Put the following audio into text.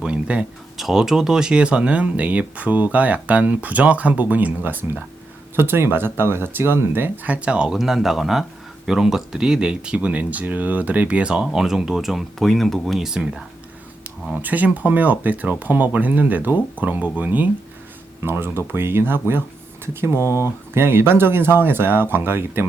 부분인데 저조도시에서는 AF가 약간 부정확한 부분이 있는 것 같습니다. 초점이 맞았다고 해서 찍었는데 살짝 어긋난다거나 이런 것들이 native 렌즈들에 비해서 어느 정도 좀 보이는 부분이 있습니다. 최신 펌웨어 업데이트로 firm up을 했는데도 그런 부분이 어느 정도 보이긴 하고요. 특히 뭐 그냥 일반적인 상황에서야 광각이기 때문에.